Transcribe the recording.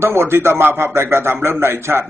ทั้งหมดที่อาตมาภาพได้กระทำแล้วในชาติ